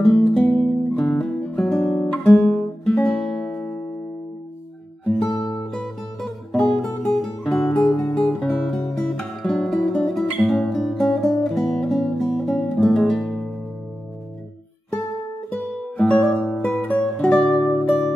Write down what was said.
(no speech)